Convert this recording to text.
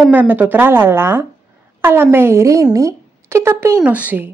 Με το τραλαλά, αλλά με ειρήνη και ταπείνωση.